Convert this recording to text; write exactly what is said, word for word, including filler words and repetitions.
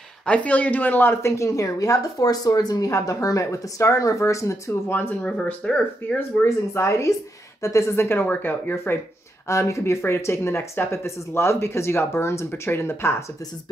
I feel you're doing a lot of thinking here. We have the Four Swords and we have the Hermit with the Star in reverse and the Two of Wands in reverse. There are fears, worries, anxieties that this isn't gonna work out. You're afraid. Um, you could be afraid of taking the next step if this is love because you got burned and betrayed in the past. If this is